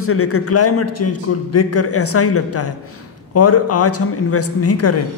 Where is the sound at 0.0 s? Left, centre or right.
Left.